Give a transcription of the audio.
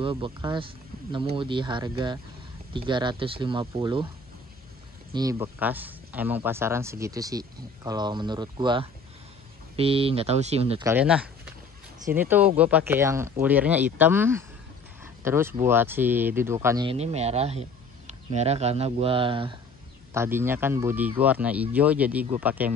Gue bekas nemu di harga 350. Ini bekas, emang pasaran segitu sih kalau menurut gua. Tapi nggak tahu sih menurut kalian. Nah, sini tuh gue pakai yang ulirnya hitam. Terus buat si dudukannya ini merah ya. Merah karena gua tadinya kan body gua warna hijau, jadi gue pakai.